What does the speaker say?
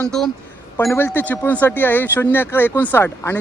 सांगतो, पनवेल ते चिपळूणसाठी आहे 01159 आणि.